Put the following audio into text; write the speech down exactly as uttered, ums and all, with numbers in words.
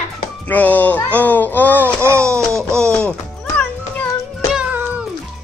Oh, oh, oh, oh, oh.